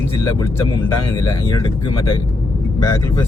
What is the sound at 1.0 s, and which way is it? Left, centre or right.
Speech, centre.